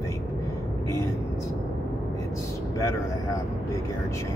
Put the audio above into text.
Vape, and it's better to have a big air chamber.